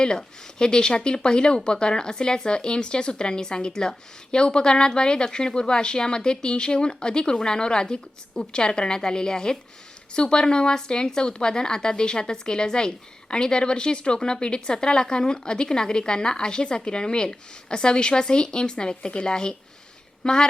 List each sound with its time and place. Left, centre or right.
0.0 s speech: centre